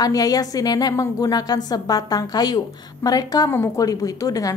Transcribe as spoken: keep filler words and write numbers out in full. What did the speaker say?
Aniaya si nenek menggunakan sebatang kayu. Mereka memukul ibu itu dengan